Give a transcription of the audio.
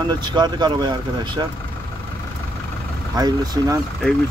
Anda çıkardık arabayı arkadaşlar. Hayırlısıyla evimize.